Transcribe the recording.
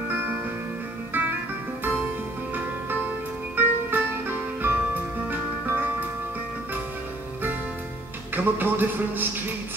Come upon different streets.